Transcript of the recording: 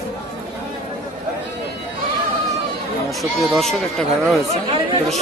সুপ্রিয় দর্শক, একটা ভেড়া রয়েছে।